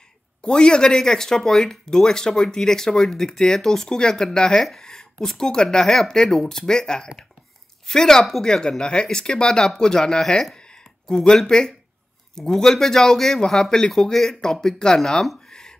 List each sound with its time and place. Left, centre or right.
0.4 s speech: centre